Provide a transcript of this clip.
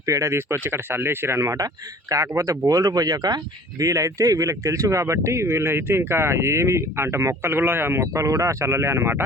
పేడ తీసుకొచ్చి ఇక్కడ చల్లేసిరు అనమాట. కాకపోతే బోర్లు పోయాక వీళ్ళకి తెలుసు కాబట్టి వీళ్ళైతే ఇంకా ఏమి అంటే మొక్కలు కూడా చల్లలే అనమాట.